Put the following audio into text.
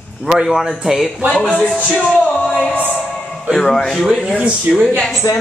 Roy, you want a tape? Wendell's Choice. Hey, Roy. You can cue it? You can cue it? Yeah. Sam.